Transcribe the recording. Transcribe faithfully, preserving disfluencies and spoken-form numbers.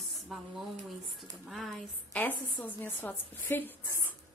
Balões, tudo mais. Essas são as minhas fotos preferidas.